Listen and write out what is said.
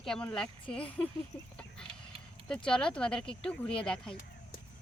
কেমন লাগছে। তো চলো তোমাদেরকে একটু ঘুরিয়ে দেখাই।